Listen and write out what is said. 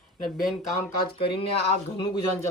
ને બેન કામકાજ કરીને આ ઘરનું ગુજરાન.